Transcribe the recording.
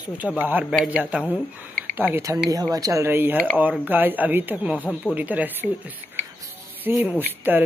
सोचा बाहर बैठ जाता हूँ ताकि ठंडी हवा चल रही है। और गाइस अभी तक मौसम पूरी तरह से सेम उस तरह।